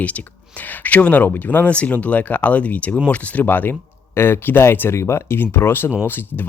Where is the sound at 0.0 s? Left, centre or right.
Left.